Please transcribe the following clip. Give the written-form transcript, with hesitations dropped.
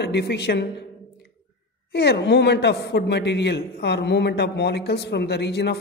Diffusion. Here, movement of food material or movement of molecules from the region of